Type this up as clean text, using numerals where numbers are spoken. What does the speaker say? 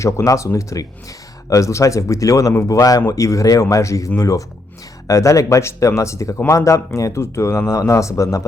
У нас, у них три. Залишається вбити Леона, ми вбиваємо і виграємо майже їх в нульовку. Далі, як бачите, у нас є така команда. Тут на нас.